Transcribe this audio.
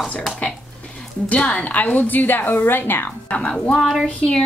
Okay, done. I will do that right now. Got my water here.